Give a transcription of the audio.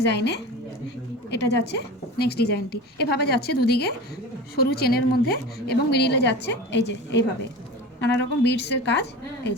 ডিজাইনে এটা যাচ্ছে নেক্সট ডিজাইনটি। এভাবে যাচ্ছে দুদিকে সরু চেনের মধ্যে এবং মিডিলে যাচ্ছে এই যে এইভাবে নানা রকম বিডসের কাজ। এই।